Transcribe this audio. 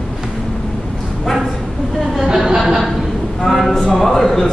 What? And some other.